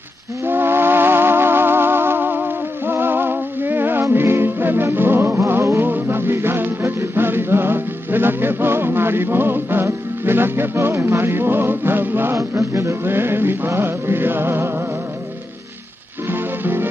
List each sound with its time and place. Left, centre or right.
0.5 s music: right
16.3 s music: right